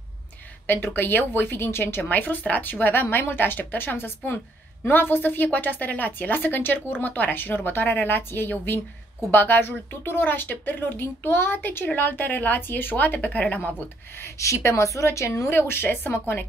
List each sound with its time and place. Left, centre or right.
0.7 s speech: left
14.2 s speech: left